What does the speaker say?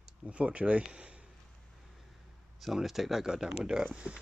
Unfortunately, someone has taken that goddamn window out.